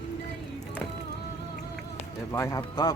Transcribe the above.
เรียบร้อยครับก็